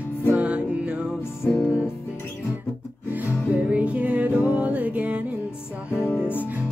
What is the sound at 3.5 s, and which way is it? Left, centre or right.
Music, right.